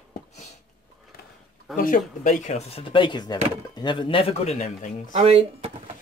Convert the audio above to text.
Not sure the bacon. As I said, the bacon's never, never, never good in them things. I mean,